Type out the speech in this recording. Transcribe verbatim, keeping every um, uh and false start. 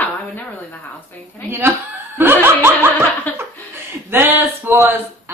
I would never leave the house. Are you kidding? You know? This was